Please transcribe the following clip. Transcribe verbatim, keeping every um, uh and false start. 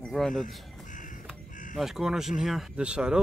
I grinded nice corners in here, this side.